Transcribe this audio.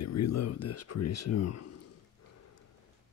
Reload this pretty soon.